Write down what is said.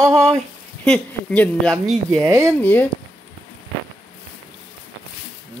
Ôi, nhìn làm như dễ lắm vậy.